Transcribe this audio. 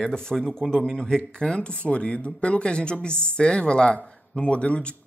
Foi no condomínio Recanto Florido. Pelo que a gente observa lá no modelo de